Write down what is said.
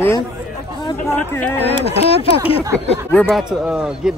Hot Pocket. Hot Pocket. We're about to get